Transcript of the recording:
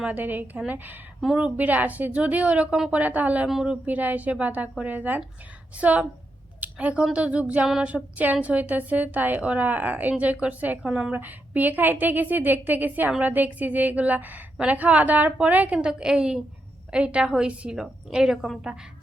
আমাদের এইখানে মুরব্বীরা আসে, যদি ওরকম করে তাহলে মুরব্বীরা এসে বাধা করে যায়। সো এখন তো যুগ জামানা সব চেঞ্জ হইতেছে, তাই ওরা এনজয় করছে। এখন আমরা বিয়ে খাইতে গেছি, দেখতে গেছি, আমরা দেখছি যে এগুলা মানে খাওয়া দাওয়ার পরে কিন্তু এইটা হয়েছিল এইরকমটা।